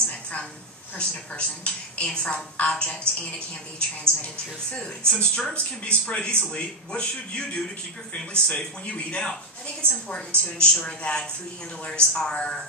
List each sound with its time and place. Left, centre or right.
0.1 s a sound: left
0.9 s a woman's voice: left
4.7 s a woman's voice: centre